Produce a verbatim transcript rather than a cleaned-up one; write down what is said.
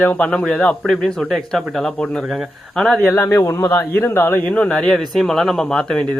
பண்ண முடியாது அப்படி இப்படின்னு சொல்லிட்டு எக்ஸ்ட்ரா பிட்டெல்லாம் போட்டுன்னு இருக்காங்க. ஆனால் அது எல்லாமே உண்மைதான். இருந்தாலும் இன்னும் நிறைய விஷயமெல்லாம் நம்ம மாற்ற வேண்டியது.